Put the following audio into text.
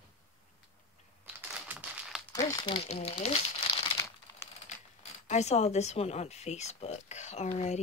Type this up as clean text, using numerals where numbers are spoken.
First one is, I saw this one on Facebook already.